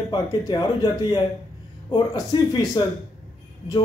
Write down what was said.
पक के तैयार हो जाती है और 80% जो।